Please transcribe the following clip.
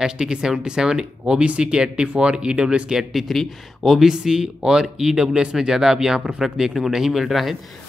ST की 77, OBC की 84, EWS की 83। OBC और EWS में ज़्यादा अब यहाँ पर फ़र्क देखने को नहीं मिल रहा है।